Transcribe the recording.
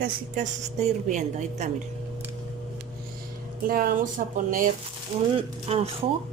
Casi, casi está hirviendo. Ahí está, miren. Le vamos a poner un ajo.